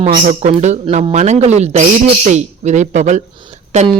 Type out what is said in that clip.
கொண்டு நம் மனங்களில் தைரியத்தை விதைப்பவள். தன்.